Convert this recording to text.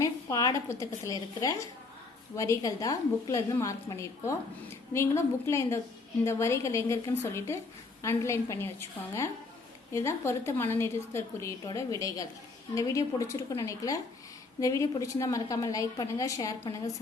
பாட புத்தகத்தில் இருக்கிற வரிகள் தான் புக்கில் இருந்து மார்க் பண்ணியிருக்கோம். நீங்களும் புக்கில் இந்த வரிகள் எங்கே இருக்குன்னு சொல்லிட்டு அண்டர்லைன் பண்ணி வச்சுக்கோங்க. இதுதான் பொருத்தமான நிறுத்தற் குறியீட்டோட விடைகள். இந்த வீடியோ பிடிச்சிருக்குன்னு நினைக்கல. இந்த வீடியோ பிடிச்சிருந்தா மறக்காமல் லைக் பண்ணுங்கள், ஷேர் பண்ணுங்கள்.